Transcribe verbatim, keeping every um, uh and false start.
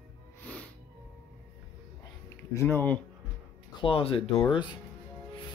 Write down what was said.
There's no closet doors.